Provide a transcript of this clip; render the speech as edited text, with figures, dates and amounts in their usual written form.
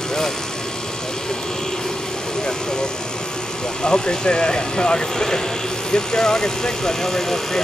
Really? That's good. We got still open. Yeah. I hope they say that August 6th. Get there August 6th, I know they won't change.